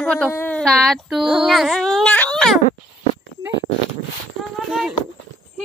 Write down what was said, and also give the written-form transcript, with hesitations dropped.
Foto. Satu.